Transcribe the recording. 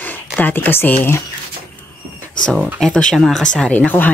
Dati kasi, so, eto siya mga kasari. Nakuha.